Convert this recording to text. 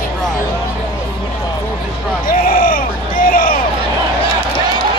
Get up! Get up!